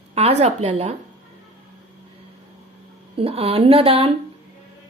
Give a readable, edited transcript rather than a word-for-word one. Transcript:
आज आपल्याला अन्नदान.